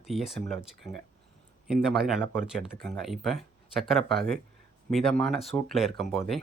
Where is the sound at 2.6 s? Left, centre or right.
Right.